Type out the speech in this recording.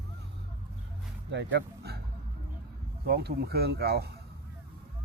ได้จัก 2 ทุ่มครึ่งก็เอา